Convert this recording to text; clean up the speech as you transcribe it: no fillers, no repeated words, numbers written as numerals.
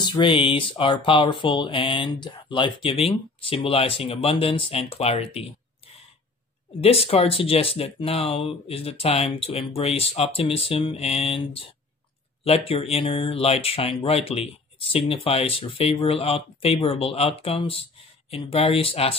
Rays are powerful and life-giving, symbolizing abundance and clarity. This card suggests that now is the time to embrace optimism and let your inner light shine brightly. It signifies your favorable outcomes in various aspects.